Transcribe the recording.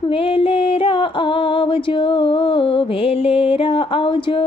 વેલેરા આવજો, વેલેરા આવજો.